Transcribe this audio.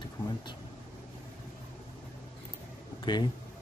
Document. Okay.